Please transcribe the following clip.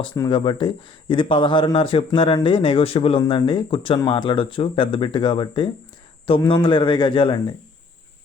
వస్తుంది కాబట్టి. ఇది 16.5 చెప్తున్నారండి, నెగోషియబుల్ ఉందండి, కూర్చొని మాట్లాడొచ్చు, పెద్ద బిట్టు కాబట్టి. 920 గజాలండి.